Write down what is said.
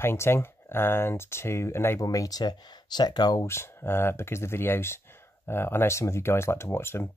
painting and to enable me to set goals, because the videos, I know some of you guys like to watch them.